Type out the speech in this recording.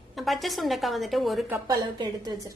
நான் பச்சை சுண்டைக்காய் வந்துட்டு 1 கப் அளவுக்கு எடுத்து வச்சிருக்கேன்.